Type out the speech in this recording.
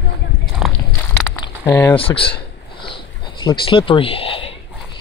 And this looks slippery.